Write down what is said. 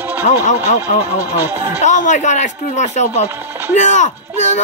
Oh, oh, oh, oh, oh, oh. Oh my god, I screwed myself up. No, no, no.